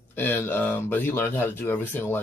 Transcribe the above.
And but he learned how to do every single like